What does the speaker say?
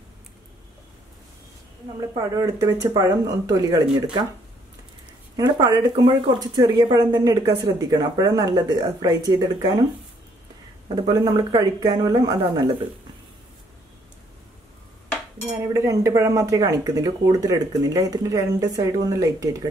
നമ്മൾ പഴം എടുത്ത് വെച്ച പഴം ഒന്ന് തൊലി കളഞ്ഞെടുക്കാം. നിങ്ങൾ പഴം എടുക്കുമ്പോൾ കുറച്ച് ചെറിയ പഴം തന്നെ എടുക്കാൻ ശ്രദ്ധിക്കണം, അപ്പോഴാണ് നല്ലത്. അത് ഫ്രൈ ചെയ്തെടുക്കാനും അതുപോലെ നമ്മൾ കഴിക്കാനുമെല്ലാം അതാ നല്ലത്. ഞാനിവിടെ 2 പഴം മാത്രമേ കാണിക്കുന്നുള്ളൂ, കൂടുതൽ എടുക്കുന്നില്ല. ഇതിൻ്റെ 2 സൈഡും ഒന്ന് ലൈറ്റായിട്ട്.